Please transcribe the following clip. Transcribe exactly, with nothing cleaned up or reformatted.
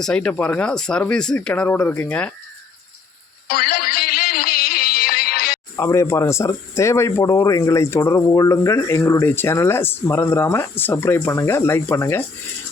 சைட்டை பாருங்கள், சர்வீஸு கிணறோடு இருக்குங்க. அப்படியே பாருங்கள் சார். தேவைப்படுவோர் எங்களை தொடர்பு கொள்ளுங்கள். எங்களுடைய சேனலை மறந்துடாமல் சப்ஸ்கிரைப் பண்ணுங்கள், லைக் பண்ணுங்கள்.